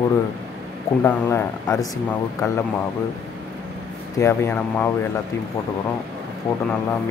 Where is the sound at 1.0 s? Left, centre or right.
Centre.